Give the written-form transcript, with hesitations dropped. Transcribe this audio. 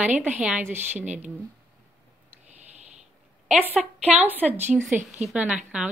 R$ 40 esse chinelinho. Essa calça jeans aqui pra Natal,